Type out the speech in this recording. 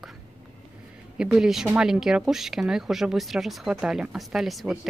И были еще маленькие ракушечки, но их уже быстро расхватали. Остались вот